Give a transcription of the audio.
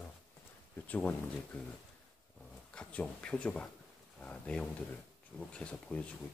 이쪽은 이제 그 각종 표주박 내용들을 쭉 해서 보여주고.